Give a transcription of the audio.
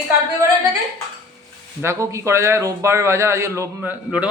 কাটবে এবারে এটাকে। দেখো কি করা যায়, রোববার বাজার আজকে লোটে।